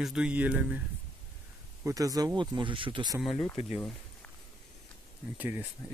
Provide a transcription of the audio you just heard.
Между елями. Какой-то завод, может, что-то самолеты делали. Интересно.